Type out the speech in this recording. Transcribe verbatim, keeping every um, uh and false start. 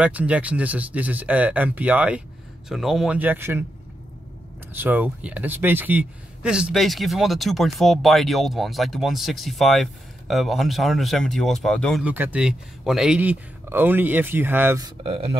Direct injection, this is this is uh, M P I, so normal injection. So yeah, this is basically this is basically if you want the two point four, buy the old ones, like the one sixty-five, uh, one hundred seventy horsepower. Don't look at the one eighty, only if you have uh, another.